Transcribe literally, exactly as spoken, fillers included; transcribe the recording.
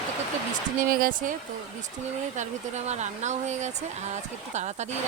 করতে বৃষ্টি নেমে গেছে, তো বৃষ্টি নেমে গেছে, তার ভিতরে আমার রান্নাও হয়ে গেছে। আর আজকে একটু তাড়াতাড়ি।